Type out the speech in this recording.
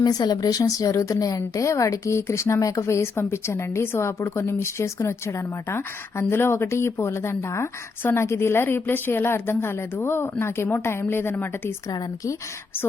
Celebrations జరుగుతున్నాయంటే వాడికి Krishna makeup వేసి పంపించానండి. So అప్పుడు కొన్ని మిస్ చేసుకుని వచ్చాడు అనమాట. అందులో ఒకటి ఈ పూలదండ. సో నాకు ఇది ఇలా రీప్లేస్ చేయాలో అర్థం కాలేదు, నాకేమో టైం లేదనమాట తీసుకురావడానికి. సో